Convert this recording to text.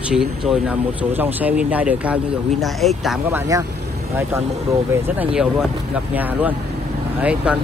9, rồi là một số dòng xe Hyundai đời cao như kiểu Hyundai X8 các bạn nhá. Đấy, toàn bộ đồ về rất là nhiều luôn, ngập nhà luôn. Đấy, toàn.